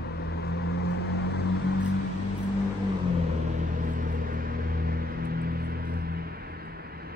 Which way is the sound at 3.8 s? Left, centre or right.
Right.